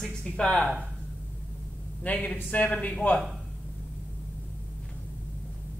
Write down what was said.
65. Negative 70 what?